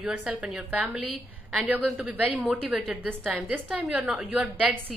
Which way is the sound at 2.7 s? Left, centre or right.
Centre.